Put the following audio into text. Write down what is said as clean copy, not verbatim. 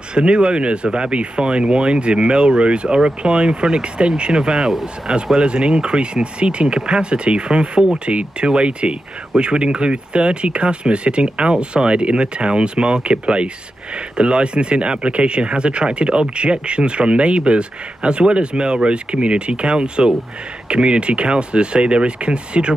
The new owners of Abbey Fine Wines in Melrose are applying for an extension of hours, as well as an increase in seating capacity from 40 to 80, which would include 30 customers sitting outside in the town's marketplace. The licensing application has attracted objections from neighbours as well as Melrose Community Council. Community councillors say there is considerable